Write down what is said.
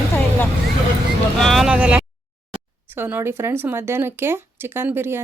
ಅಂತ ಇಲ್ಲ ನಾನು ಅದೆಲ್ಲ. ಸೊ ನೋಡಿ ಫ್ರೆಂಡ್ಸ್, ಮಧ್ಯಾಹ್ನಕ್ಕೆ ಚಿಕನ್ ಬಿರಿಯಾನಿ.